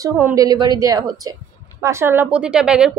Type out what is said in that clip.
Home delivery দেওয়া হচ্ছে। মাশাআল্লাহ, প্রতিটা ব্যাগের।